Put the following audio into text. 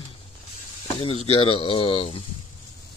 And it's got a